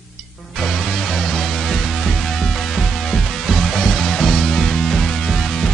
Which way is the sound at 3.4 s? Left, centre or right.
Centre.